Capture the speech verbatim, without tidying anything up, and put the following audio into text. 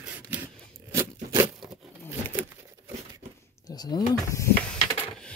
There's another one.